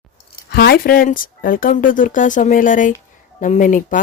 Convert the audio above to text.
Hi friends, welcome to Durga சமையலறை. நம்ம இன்னைக்கு பார்க்க